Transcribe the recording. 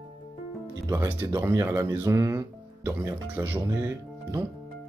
Il doit rester dormir à la maison, dormir toute la journée? Non.